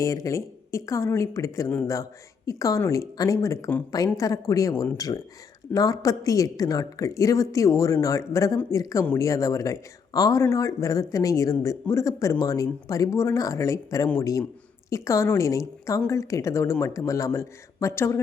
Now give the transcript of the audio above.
நேயர்களே, இக்காணொளி பிடித்திருந்ததா? இக்காணொளி அனைவருக்கும் பயன் தரக்கூடிய ஒன்று. 48 நாட்கள் 21 நாள் விரதம் இருக்க முடியாதவர்கள் 6 நாள் விரதத்தினை இருந்து முருகப்பெருமானின் பரிபூரண அருளை பெற முடியும். இக்காணொளியினை தாங்கள் கேட்டதோடு மட்டுமல்லாமல் மற்றவர்கள்.